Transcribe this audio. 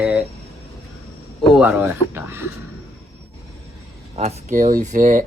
ও আরো একটা। আজকে অইছে।